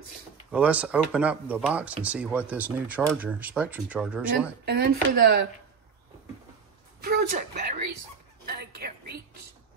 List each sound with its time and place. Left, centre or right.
0.5 s speech: centre
4.6 s speech: right
7.0 s a sound: right